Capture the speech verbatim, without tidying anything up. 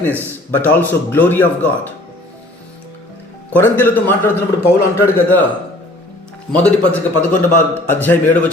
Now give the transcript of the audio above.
But also glory of God. కొరింథీయులతో మాట్లాడుతున్నప్పుడు పౌలు అంటాడు కదా, మొదటి పత్రిక పదకొండవ అధ్యాయం ఏడవ.